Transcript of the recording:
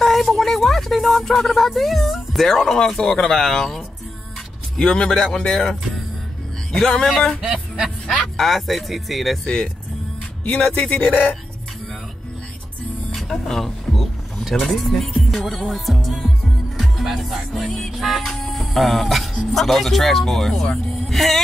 But when they watch, they know I'm talking about them. They don't know what I'm talking about. You remember that one there? You don't remember? I say TT, that's it. You know TT did that? No. Oh, ooh, I'm telling business. What the boys on? I'm about to start collecting trash. So those are trash boys. Hey.